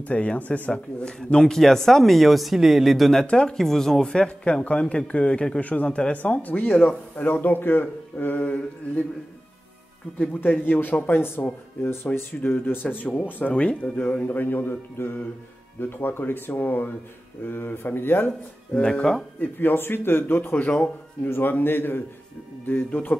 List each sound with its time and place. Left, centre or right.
0.0 s a man's voice: left
0.7 s speech: centre
3.3 s a man's voice: centre
5.6 s speech: left
5.9 s speech: centre
6.1 s speech: left
10.6 s speech: left
18.7 s speech: centre
19.6 s speech: left